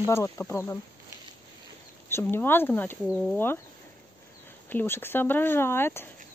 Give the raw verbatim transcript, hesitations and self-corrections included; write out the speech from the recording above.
Наоборот попробуем. Чтобы не вас гнать. О, Хлюшек соображает.